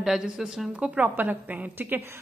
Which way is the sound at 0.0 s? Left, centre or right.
Centre.